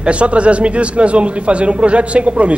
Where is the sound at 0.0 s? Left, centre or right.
Right.